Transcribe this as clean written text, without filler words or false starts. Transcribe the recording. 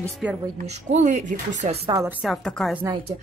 Первые дни школы Викуся стала вся такая, знаете,